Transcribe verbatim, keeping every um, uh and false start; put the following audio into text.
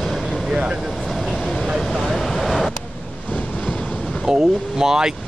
Yeah. Oh my.